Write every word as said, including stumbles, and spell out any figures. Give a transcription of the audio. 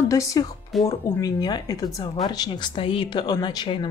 До сих пор у меня этот заварочник стоит на чайном.